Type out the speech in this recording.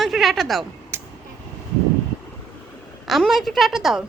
একটু টাটা দাও আম্মু, একটু টাটা দাও।